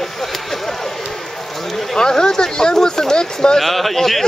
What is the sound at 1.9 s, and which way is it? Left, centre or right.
Speech, left.